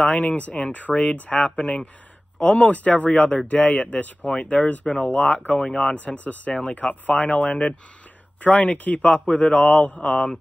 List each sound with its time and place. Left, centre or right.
0.0 s speech: left
3.9 s speech: left